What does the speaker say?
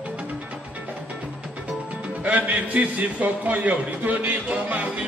Ẹni tí sì fọkàn yẹ òrí tó ní kó máa fi.